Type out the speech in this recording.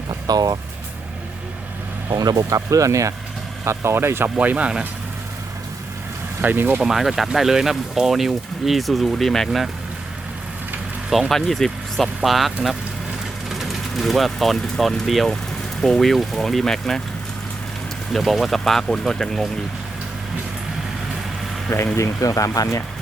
ตัดต่อ ของระบบขับเคลื่อนเนี่ย ตัดต่อได้ฉับไวมากนะ ใครมีงบประมาณก็จัดได้เลยนะ All New Isuzu D-Max นะ 2020 Spark นะ หรือว่าตอนเดียว 4 Wheel ของ D-Max นะ เดี๋ยวบอกว่า Spark คนก็จะงงอีก แรงยิงเครื่อง 3,000 เนี่ย